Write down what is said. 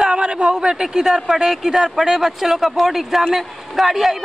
हमारे बहू बेटे किधर पढ़े किधर पढ़े, बच्चे लोग का बोर्ड एग्जाम है, गाड़ी आई।